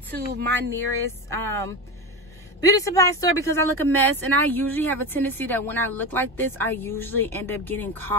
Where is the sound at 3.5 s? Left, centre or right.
Right.